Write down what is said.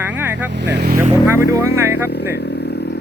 าง่ายครับเนี่ยเดี๋ยวผมพาไปดูข้างในครับเนี่ย